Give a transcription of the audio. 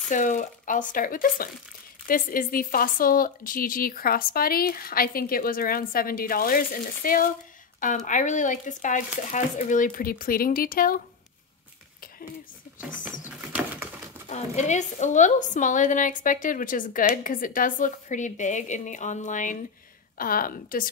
So I'll start with this one. This is the Fossil GG Crossbody. I think it was around $70 in the sale. I really like this bag because it has a really pretty pleating detail. Okay, so just, it is a little smaller than I expected, which is good because it does look pretty big in the online